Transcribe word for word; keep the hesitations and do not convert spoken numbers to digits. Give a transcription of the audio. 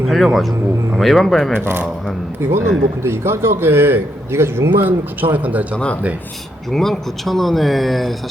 팔려가지고 음. 아마 일반 발매가 한 네. 이거는 뭐 근데 이 가격에 네가 육만 구천 원에 판다 했잖아. 네. 육만 구천 원에.